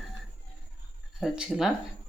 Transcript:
அரைச்சிக்கலாம்.